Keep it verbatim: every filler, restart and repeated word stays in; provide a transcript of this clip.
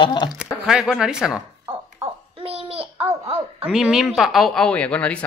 Kaj je gor narisano? O, o, mi, mi, o, o, Mi, mim pa av, av je gor narisano.